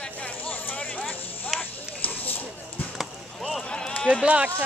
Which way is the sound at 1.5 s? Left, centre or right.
Left.